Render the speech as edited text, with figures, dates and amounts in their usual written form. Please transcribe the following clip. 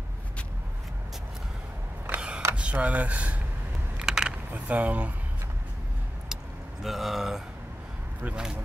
Let's try this with the 3 lines.